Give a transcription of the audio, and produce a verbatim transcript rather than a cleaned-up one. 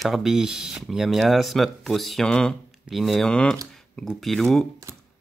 Kirby, Miamiasme, Potion, Linéon, Goupilou.